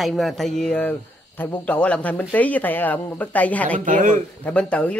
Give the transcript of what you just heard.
Thầy vũ trụ là thầy Minh Trí với thầy ông Bắc Tây với hai thầy kia, thầy Minh Tự.